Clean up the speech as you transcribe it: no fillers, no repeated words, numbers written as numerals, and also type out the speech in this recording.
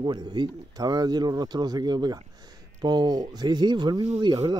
Acuerdo, sí. Estaba allí los rastros, se quedó pegado. Pues sí, fue el mismo día, ¿verdad?